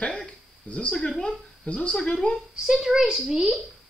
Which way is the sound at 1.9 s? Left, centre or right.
Centre.